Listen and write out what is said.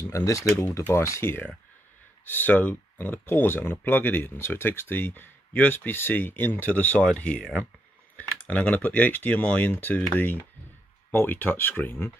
And this little device here. So I'm going to pause it, I'm going to plug it in. So it takes the USB-C into the side here, and I'm going to put the HDMI into the multi-touch screen.